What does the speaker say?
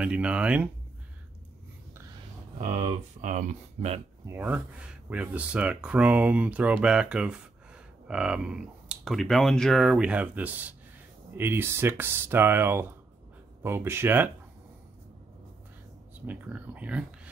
99 of Matt Moore. We have this chrome throwback of Cody Bellinger. We have this 86 style Bo Bichette. Let's make room here.